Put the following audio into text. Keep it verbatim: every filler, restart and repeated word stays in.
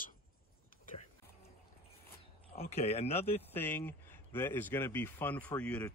Okay. Okay, another thing that is gonna be fun for you to